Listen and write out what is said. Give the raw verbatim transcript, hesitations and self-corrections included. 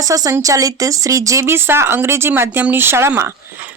સંચાલિત શ્રી જેબી શાહ અંગ્રેજી માધ્યમની શાળામાં.